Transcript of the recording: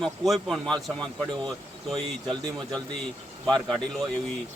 કોઈ પણ માલ સામાન પડ્યો હોય તો એ જલ્દીમાં જલ્દી બહાર કાઢી લો એવી.